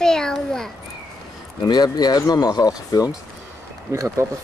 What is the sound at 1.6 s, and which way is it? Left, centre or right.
Speech, left.